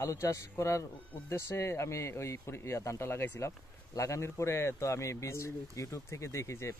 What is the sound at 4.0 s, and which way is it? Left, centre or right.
Speech, left.